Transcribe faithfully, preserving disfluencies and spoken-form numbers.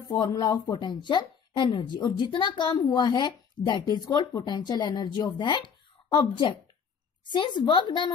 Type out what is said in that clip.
Formula of potential energy. और जितना काम हुआ है that is called potential energy of that object. Since work done.